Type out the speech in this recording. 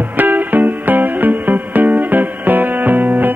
(no speech)